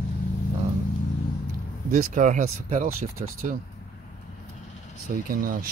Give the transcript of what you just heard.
This car has paddle shifters too, so you can